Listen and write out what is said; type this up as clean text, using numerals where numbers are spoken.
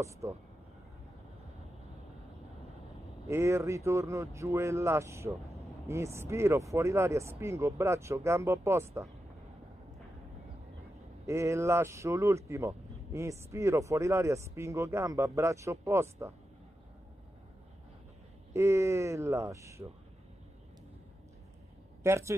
E ritorno giù e lascio. Inspiro, fuori l'aria, spingo braccio, gamba opposta. E lascio l'ultimo. Inspiro, fuori l'aria, spingo gamba, braccio opposta. E lascio. Terzo.